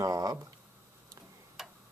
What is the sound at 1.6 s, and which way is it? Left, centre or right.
Clock, centre.